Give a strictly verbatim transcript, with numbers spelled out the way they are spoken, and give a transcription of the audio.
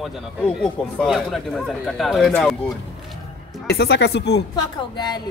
Uko uko mbaya. Hakuna demu za nikataa. Wewe na ngori. Sasa kasupu. Paka ugali.